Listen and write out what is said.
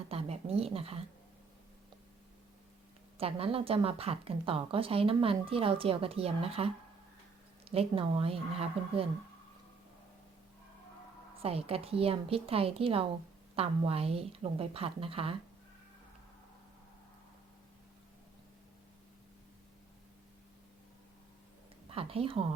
ตาแบบนี้นะคะ จากนั้นเราจะมาผัดกันต่อก็ใช้น้ำมันที่เราเจียวกระเทียมนะคะ เล็กน้อยนะคะเพื่อนๆ ใส่กระเทียมพริกไทยที่เราตำไว้ลงไปผัดนะคะ ผัดให้หอ